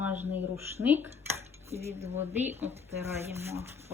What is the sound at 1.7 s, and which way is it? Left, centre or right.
Speech, centre.